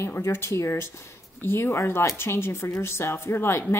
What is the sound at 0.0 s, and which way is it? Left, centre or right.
Speech, left.